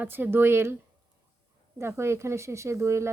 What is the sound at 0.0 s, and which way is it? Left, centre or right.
Speech, right.